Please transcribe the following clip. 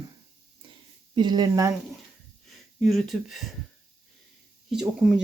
Birilerinden yürütüp hiç okumayacağım.